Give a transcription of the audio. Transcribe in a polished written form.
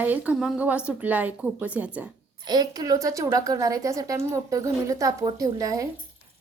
खमंग वास सुटला आहे खूपच ह्याचा. 1 किलोचा चिवडा करणार आहे, त्यासाठी आम्ही मोठं घमेलं तापवत ठेवलं आहे.